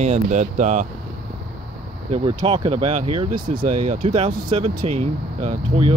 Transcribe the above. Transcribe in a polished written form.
That we're talking about here. This is a 2017 Toyota.